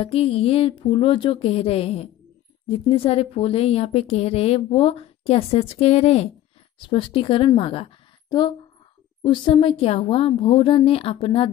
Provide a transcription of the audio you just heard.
कि ये फूलों जो कह रहे हैं, जितने सारे फूल हैं यहाँ पे कह रहे हैं, वो क्या सच कह रहे हैं, स्पष्टीकरण मांगा। तो उस समय क्या हुआ, भौरा ने अपना।